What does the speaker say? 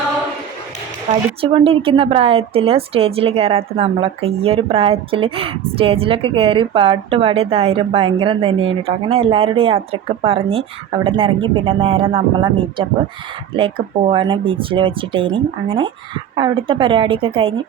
പഠിച്ചുകൊണ്ടിരിക്കുന്ന പ്രായത്തിൽ സ്റ്റേജിൽ കയറാത്ത നമ്മളൊക്കെ ഈ ഒരു പ്രായത്തിൽ സ്റ്റേജിലൊക്കെ കയറി പാട്ട് പാടിയ ധൈര്യം ഭയങ്കരം തന്നെയാണ് കേട്ടോ. അങ്ങനെ എല്ലാവരുടെയും യാത്രയൊക്കെ പറഞ്ഞ് അവിടെ നിന്ന് ഇറങ്ങി പിന്നെ നേരെ നമ്മളെ മീറ്റപ്പിലേക്ക് പോവാണ് ബീച്ചിൽ വെച്ചിട്ടേനി. അങ്ങനെ അവിടുത്തെ പരിപാടിയൊക്കെ കഴിഞ്ഞ്.